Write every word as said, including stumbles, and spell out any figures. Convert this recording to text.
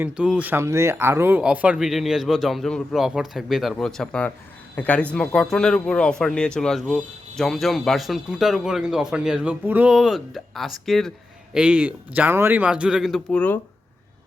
কিন্তু সামনে আরও অফার ভিডিও নিয়ে আসবো, জমজমের উপর অফার থাকবে, তারপর হচ্ছে আপনার কারিজমা কটনের উপর অফার নিয়ে চলে আসবো, জমজম ভার্সন টুটার উপরে কিন্তু অফার নিয়ে আসবো। পুরো আজকের এই জানুয়ারি মাস জুড়ে কিন্তু পুরো।